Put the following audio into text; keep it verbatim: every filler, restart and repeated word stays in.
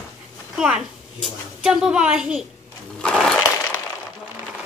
Come on. Dump them on my feet.